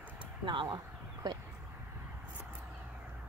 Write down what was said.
Nala, quit.